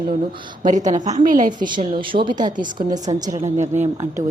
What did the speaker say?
మరి తన family life విషయంలో శోభిత తీసుకున్న సంచలన నిర్ణయం అంటూ.